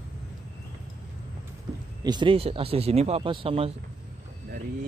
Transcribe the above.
Istri asli sini Pak apa sama? Dari